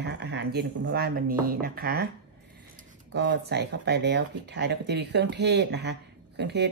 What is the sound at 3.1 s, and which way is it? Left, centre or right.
Speech, right.